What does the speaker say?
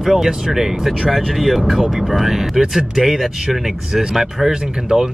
Film yesterday, the tragedy of Kobe Bryant. It's a day that shouldn't exist. My prayers and condolences.